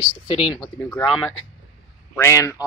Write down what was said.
The fitting with the new grommet, ran